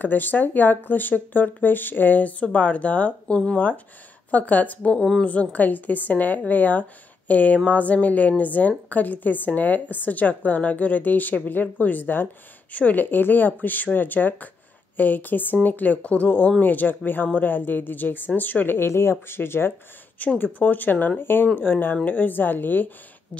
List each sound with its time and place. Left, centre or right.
0.0 s speech: left
2.4 s speech: left
3.5 s a woman's voice: left
20.3 s speech: left
21.2 s speech: left
21.5 s a woman's voice: left